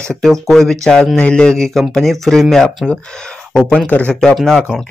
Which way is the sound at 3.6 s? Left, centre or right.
Left.